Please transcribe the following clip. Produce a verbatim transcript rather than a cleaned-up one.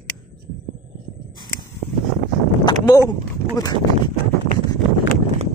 Takbo! Puta.